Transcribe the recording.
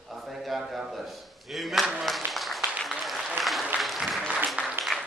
I thank God. God bless. Amen.